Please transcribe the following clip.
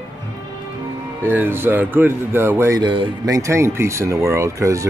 Is a good way to maintain peace in the world, because